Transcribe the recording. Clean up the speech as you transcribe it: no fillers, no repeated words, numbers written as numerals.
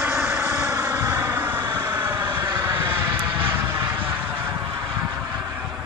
(no speech)